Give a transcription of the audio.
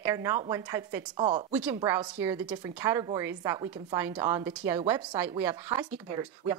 Are not one type fits all. We can browse here the different categories that we can find on the TI website. We have high-speed comparators, we have